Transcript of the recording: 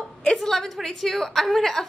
It's 11:22. I'm gonna